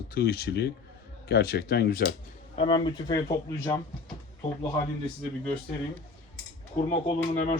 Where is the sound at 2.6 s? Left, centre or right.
Centre.